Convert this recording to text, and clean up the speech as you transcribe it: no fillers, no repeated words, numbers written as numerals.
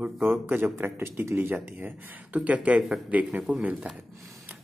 Torque का जब characteristic ली जाती है तो क्या क्या इफेक्ट देखने को मिलता है।